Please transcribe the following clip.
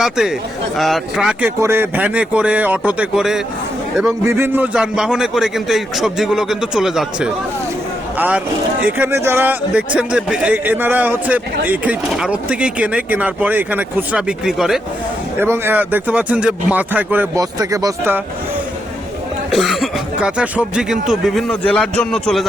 জেলাতে ট্রাকে করে, ভ্যানে করে, অটোতে করে এবং বিভিন্ন যানবাহনে করে কিন্তু এই সবজিগুলো কিন্তু চলে যাচ্ছে। আর এখানে যারা দেখছেন যে এনারা হচ্ছে আড়ত থেকেই কেনে, কেনার পরে এখানে খুচরা বিক্রি করে। এবং দেখতে পাচ্ছেন যে মাথায় করে বস্তাকে বস্তা কাঁচা সবজি কিন্তু বিভিন্ন জেলার জন্য চলে।